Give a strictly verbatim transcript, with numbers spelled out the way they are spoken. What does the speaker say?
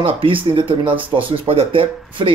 Na pista, em determinadas situações pode até frear.